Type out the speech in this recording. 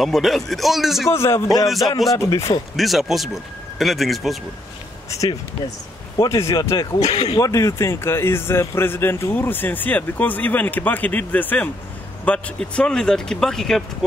Somebody else. All this, Because they have done that before. These are possible. Anything is possible. Steve. Yes. What is your take? What do you think? Is President Uhuru sincere? Because even Kibaki did the same. But it's only that Kibaki kept quiet.